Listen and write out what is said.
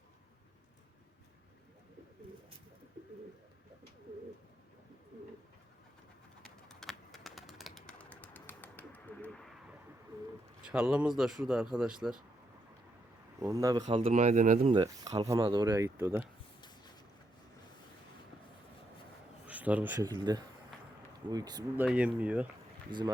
Çallımız da şurada arkadaşlar. Onu da bir kaldırmayı denedim de kalkamadı, oraya gitti o da. Kuşlar bu şekilde. Bu ikisi burada yemiyor. Bizim